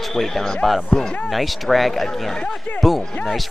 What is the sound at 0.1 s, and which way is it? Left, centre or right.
Speech, centre.